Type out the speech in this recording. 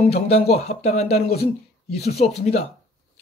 정당과 합당한다는 것은 있을 수 없습니다.